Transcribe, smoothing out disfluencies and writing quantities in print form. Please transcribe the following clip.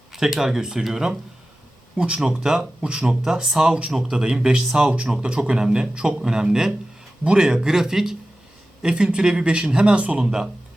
Tekrar gösteriyorum. Uç nokta, uç nokta, sağ uç noktadayım. 5 sağ uç nokta çok önemli. Çok önemli. Buraya grafik f'in türevi 5'in hemen solunda.